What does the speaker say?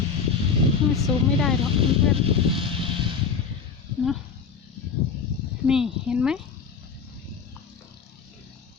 ไม่ซูมไม่ได้หรอกเพื่อนๆ เนาะ นี่เห็นไหม